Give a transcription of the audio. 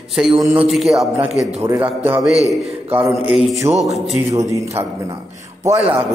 সেই উন্নতিকে আপনাকে ধরে রাখতে হবে, কারণ এই যোগ দীর্ঘদিন থাকবে না। 1 আগস্ট।